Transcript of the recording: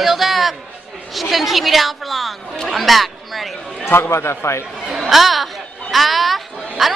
Healed up. She couldn't keep me down for long. I'm back. I'm ready. Talk about that fight. I don't.